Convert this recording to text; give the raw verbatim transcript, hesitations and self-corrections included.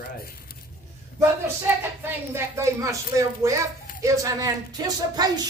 Right. But the second thing that they must live with is an anticipation.